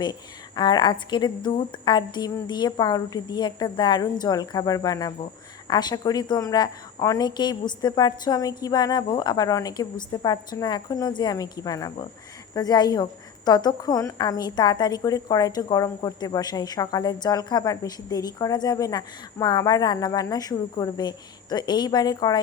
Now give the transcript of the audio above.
আর আজকের দুধ আর ডিম দিয়ে পাউরুটি দিয়ে একটা দারুণ জলখাবার বানাবো। আশা করি তোমরা অনেকেই বুঝতে পারছো আমি কি বানাবো, আবার অনেকে বুঝতে পারছো না এখনও যে আমি কি বানাবো। তো যাই হোক, ততক্ষণ আমি তাড়াতাড়ি করে কড়াইটা গরম করতে বসাই। সকালের জলখাবার বেশি দেরি করা যাবে না, মা আবার রান্নাবান্না শুরু করবে। তো এইবারে কড়াই।